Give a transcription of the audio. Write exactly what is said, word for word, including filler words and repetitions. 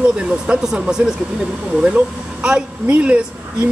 Uno de los tantos almacenes que tiene Grupo Modelo. Hay miles y